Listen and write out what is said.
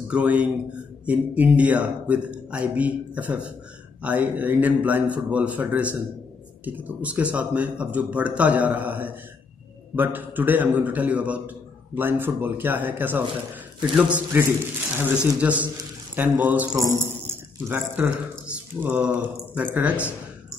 Growing in India with IBFF, Indian Blind Football Federation, ठीक है। तो उसके साथ में अब जो बढ़ता जा रहा है, but today I am going to tell you about blind football क्या है, कैसा होता है। It looks pretty. I have received just 10 balls from Vector X.